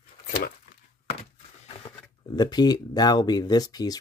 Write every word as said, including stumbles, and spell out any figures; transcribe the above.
Come on. The piece, that will be this piece.